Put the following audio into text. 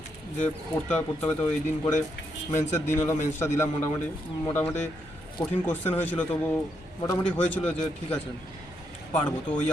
যে পড়তে হবে পড়তে হবে। তো এই দিন করে মেন্সের দিন হলো, মেন্সটা দিলাম। মোটামুটি মোটামুটি কঠিন কোশ্চেন হয়েছিল, তবু মোটামুটি হয়েছিল যে ঠিক আছে পারবো। তো ওই।